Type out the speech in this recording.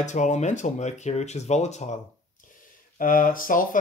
To elemental mercury, which is volatile. Sulfur.